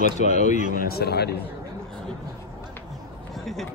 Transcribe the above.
What do I owe you when I said hi to you?